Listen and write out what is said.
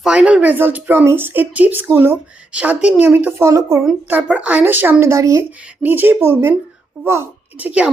Final result promise. এই টিপসগুলো 7 দিন নিয়মিত ফলো করুন, তারপর আয়নার সামনে দাঁড়িয়ে নিজেই বলবেন, ওয়াও, এটা কি।